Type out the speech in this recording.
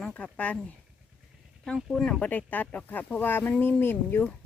เนาะค่ะป้านี่ ทั้งพุ่นน่ะบ่ได้ตัดดอกค่ะ เพราะว่ามันมีมิ่มอยู่